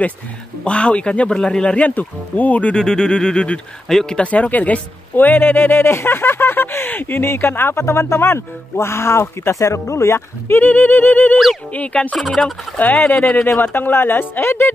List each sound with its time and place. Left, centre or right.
0.7 s speech: left
1.3 s a sound: centre
1.8 s speech: left
2.7 s a sound: centre
4.2 s speech: left
7.7 s speech: left
10.6 s speech: left
11.7 s speech: left